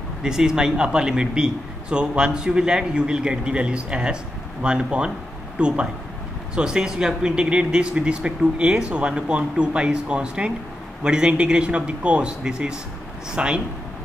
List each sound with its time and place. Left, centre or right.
0.2 s a man's voice: centre